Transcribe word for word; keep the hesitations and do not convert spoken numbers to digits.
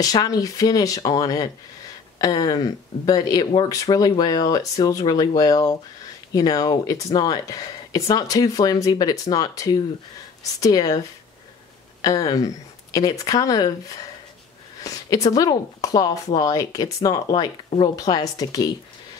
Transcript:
A shiny finish on it. Um, but it works really well. It seals really well. You know, it's not, it's not too flimsy, but it's not too stiff. Um, and it's kind of, it's a little cloth-like. It's not like real plasticky.